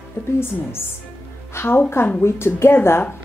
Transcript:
a business? How can we together